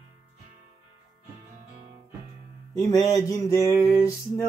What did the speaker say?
Imagine there's no